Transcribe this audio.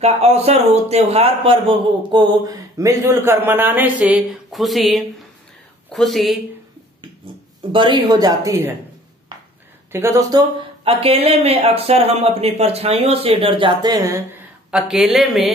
का अवसर हो, त्योहार पर्व को मिलजुल कर मनाने से खुशी खुशी बड़ी हो जाती है। ठीक है दोस्तों, अकेले में अक्सर हम अपनी परछाइयों से डर जाते हैं। अकेले में।